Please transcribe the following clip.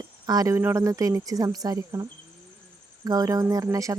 ആരുവിനോടൊന്ന് തനിച്ച് സംസാരിക്കണം. ഗൗരവം നിറഞ്ഞ.